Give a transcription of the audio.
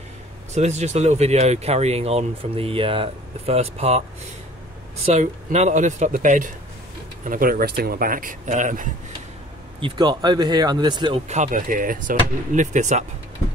So this is just a little video carrying on from the first part. So now that I lifted up the bed and I've got it resting on my back, you've got over here under this little cover here, so I'll lift this up.